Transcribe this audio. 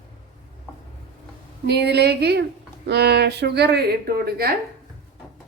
ഇനി ഇതിലേക്ക് ഷുഗർ ഇട്ട് കൊടുക്കാം.